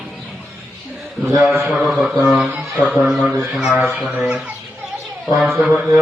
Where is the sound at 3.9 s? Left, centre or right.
Centre.